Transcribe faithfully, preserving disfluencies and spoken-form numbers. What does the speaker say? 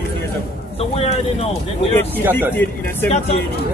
Years ago. So where are they now? They, they We get evicted in a seventy A D.